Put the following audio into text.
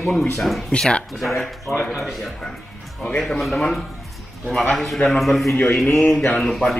Pun bisa. Bisa. Betul ya? Sudah kita siapkan. Oke teman-teman, terima kasih sudah nonton video ini. Jangan lupa.